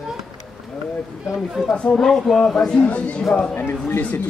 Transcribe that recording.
Ouais, putain, mais fais pas semblant, toi. Vas-y, si tu vas. Mais vous le laissez tout.